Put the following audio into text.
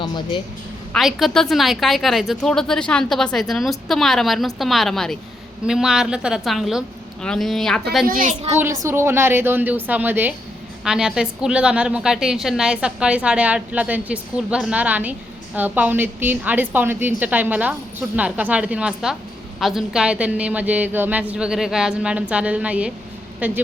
मध्ये ऐकतच नाही, काय करायचं? थोडं तरी शांत बसायचं ना, नुसतं मारामारी, नुसतं मारामारी. मी मारलं त्याला चांगलं. आणि आता त्यांची स्कूल सुरू होणार आहे 2 दिवसामध्ये आणि आता स्कूलला जाणार, मग काय टेन्शन नाही. सकाळी 8:30ला त्यांची स्कूल भरणार आणि 2:45, 2:30 2:45च्या टायमाला सुटणार का 3:30 वाजता. अजून काय त्यांनी म्हणजे मॅसेज वगैरे काय अजून मॅडम चालेल नाही आहे त्यांची.